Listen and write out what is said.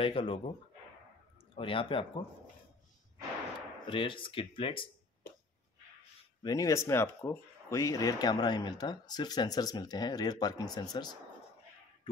का लोगो और यहाँ पे आपको rear skid plates. Venue S में आपको कोई रेयर कैमरा नहीं मिलता, सिर्फ सेंसर्स मिलते हैं, rear parking sensors.